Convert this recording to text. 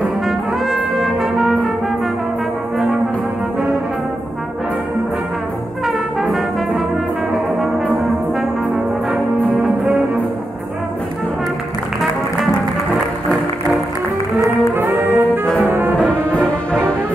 (no speech)